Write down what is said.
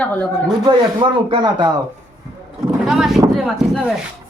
বুঝ ভাইয়া, তোমার মুখখান আটাও। মাতিস রে, মাতিস না বে।